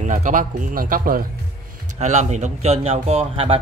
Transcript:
Là các bác cũng nâng cấp lên. 25 thì nó cũng trên nhau có 2-3.